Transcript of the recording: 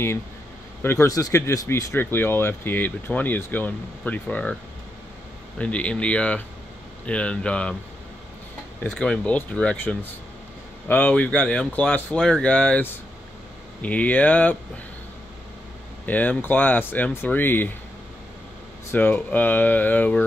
But of course, this could just be strictly all FT8, but 20 is going pretty far into India, and it's going both directions. Oh, we've got M-class flare, guys. Yep. M-class, M3. So we're